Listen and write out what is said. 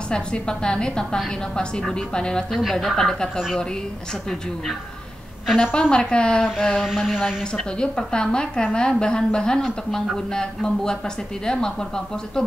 Persepsi petani tentang inovasi Budi Paneno itu berada pada kategori setuju. Kenapa mereka menilainya setuju? Pertama, karena bahan-bahan untuk membuat pestisida maupun kompos itu